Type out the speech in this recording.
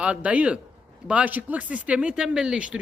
Dayı. Bağışıklık sistemini tembelleştiriyor.